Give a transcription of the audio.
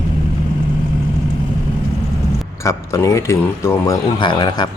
ครับ ตอนนี้ถึงตัวเมืองอุ้มผางแล้วนะครับ